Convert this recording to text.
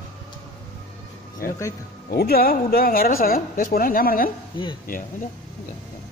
Siapa itu? Udah nggak ada rasa kan? Responnya nyaman kan? Iya. Ya, udah.